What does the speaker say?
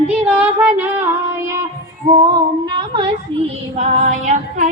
వాహనాయ ఓం నమ శివాయ.